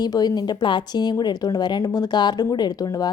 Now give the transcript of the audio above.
നീ പോയി നിന്റെ പ്ലാച്ചിനെയും കൂടെ എടുത്തുകൊണ്ട് വാ, 2-3 കാർഡും കൂടെ എടുത്തുകൊണ്ട് വാ.